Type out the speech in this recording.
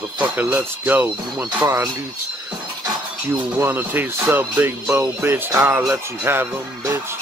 Motherfucker, let's go. You want fine dudes? You wanna taste a big bow, bitch? I'll let you have 'em, bitch.